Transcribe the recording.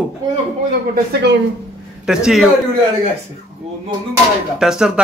Test ചെയ്യൂ. Tester.